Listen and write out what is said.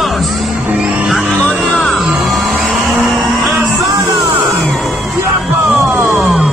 Categoría Esala. Tiempo.